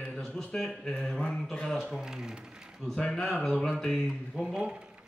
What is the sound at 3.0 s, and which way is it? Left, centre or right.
A man's voice, centre.